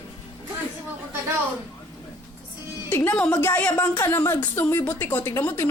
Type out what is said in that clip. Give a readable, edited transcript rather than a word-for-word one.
Kasi pupunta doon. Kasi Tignan mo, magyayabang ka na gusto mo yung buti ko. Tignan mo,